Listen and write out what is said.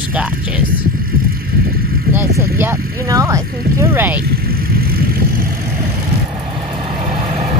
Scotches. And I said, yep, you know, I think you're right.